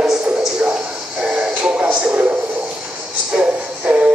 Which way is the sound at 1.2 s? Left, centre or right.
Centre.